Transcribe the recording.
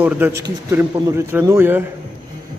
Mordeczki, w którym Ponury trenuje.